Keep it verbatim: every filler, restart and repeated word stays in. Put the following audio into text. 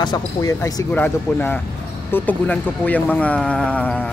Ko po yan ay sigurado po na tutugunan ko po yung mga.